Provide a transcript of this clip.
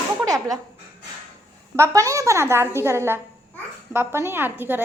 बाप्पा कुठे आपला? बाप्पा नाही ना पण आता आरती करायला. बाप्पा नाही आरती करायला.